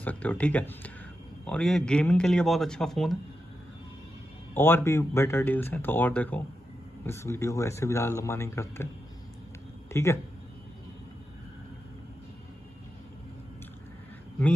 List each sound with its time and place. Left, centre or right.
0.0 s a man's voice: centre
4.6 s speech: centre
9.8 s speech: centre